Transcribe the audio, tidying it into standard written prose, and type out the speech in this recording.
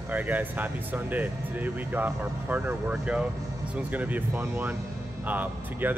All right guys, happy Sunday. Today we got our partner workout. This one's gonna be a fun one. Together.